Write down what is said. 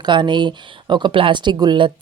కానీ ఒక ప్లాస్టిక్ గుల్ల.